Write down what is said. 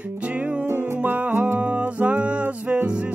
De uma rosa, às vezes.